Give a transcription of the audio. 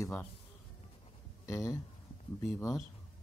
Bar, A B bar.